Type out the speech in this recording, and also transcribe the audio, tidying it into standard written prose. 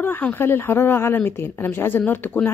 هنخلي الحرارة على 200، أنا مش عايزه النار تكون.